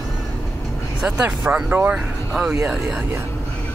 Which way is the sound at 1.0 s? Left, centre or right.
Centre.